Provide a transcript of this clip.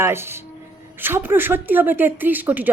স্বপ্ন সত্যি হবে 33 কোটি।